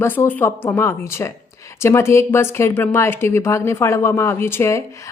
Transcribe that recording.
બસો સોંપવામાં આવી છે, જેમાંથી એક બસ ખેડબ્રહ્મા એસટી વિભાગને ફાળવવામાં આવી છે.